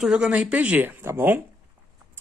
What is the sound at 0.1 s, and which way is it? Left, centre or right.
Speech, centre.